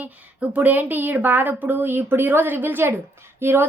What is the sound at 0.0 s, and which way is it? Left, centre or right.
A woman's voice, right.